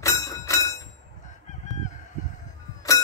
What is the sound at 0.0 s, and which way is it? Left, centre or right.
Bell, centre.